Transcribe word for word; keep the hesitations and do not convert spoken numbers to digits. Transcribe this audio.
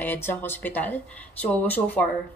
Sa hospital. So, so far,